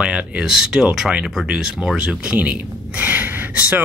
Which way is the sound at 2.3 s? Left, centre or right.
Right.